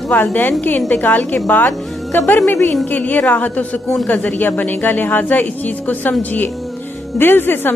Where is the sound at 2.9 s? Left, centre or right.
Left.